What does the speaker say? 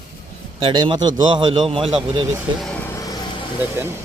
গাড়ি মাত্র ধোয়া হইলো, ময়লা ভরে গেছে দেখেন।